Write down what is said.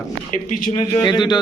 এই পিছনের এই দুটো।